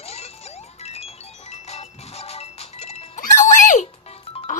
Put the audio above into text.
No way!